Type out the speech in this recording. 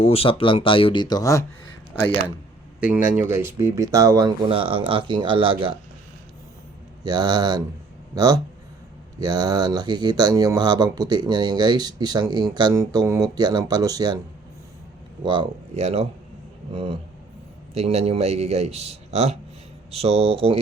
Usap lang tayo dito, ha. Ayan. Tingnan nyo guys, bibitawan ko na ang aking alaga. Yan, no? Yan, nakikita niyo yung mahabang puti niya yan guys. Isang engkantong mutya ng palos yan. Wow, yan oh. Tingnan niyo maigi guys. Ha? So, kung